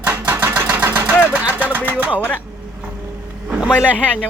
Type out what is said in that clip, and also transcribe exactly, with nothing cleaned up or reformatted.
เฮ้ยมันอัดจาระบีมาเปล่าวะเนี่ย ทำไมแลแห้งยัง